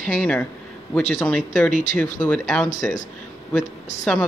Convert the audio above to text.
Container, which is only 32 fluid ounces, with some of